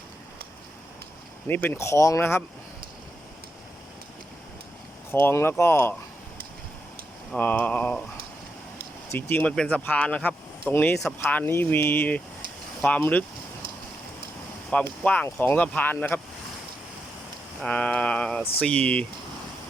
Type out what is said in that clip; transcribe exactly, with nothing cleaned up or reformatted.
นี่เป็นคลองนะครับ คลองแล้วก็ เอ่อ จริงๆมันเป็นสะพานนะครับ ตรงนี้สะพานนี้มี ความลึก ความกว้างของสะพานนะครับ อ่าสี่